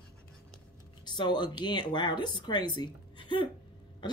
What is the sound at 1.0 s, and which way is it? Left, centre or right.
Speech, centre.